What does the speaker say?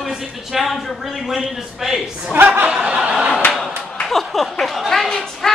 As if the Challenger really went into space. Can you